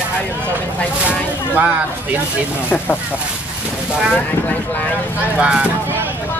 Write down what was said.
ហើយមិនសូវមានខ្លាយខ្លាយ បាទស៊ីនស៊ីន តមានអាចខ្លាយខ្លាយ បាទ។